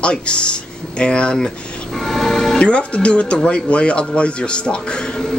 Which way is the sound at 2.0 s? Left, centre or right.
Centre.